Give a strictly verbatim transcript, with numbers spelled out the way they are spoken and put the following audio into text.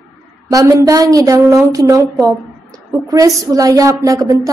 Ba menba ngi dang long kinong pop. Ukres ulayap na kabenta.